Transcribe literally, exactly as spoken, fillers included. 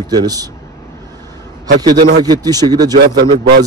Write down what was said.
Deniz. Hak edene hak ettiği şekilde cevap vermek bazı